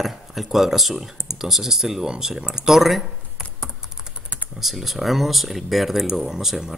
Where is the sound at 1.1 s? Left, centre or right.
Left.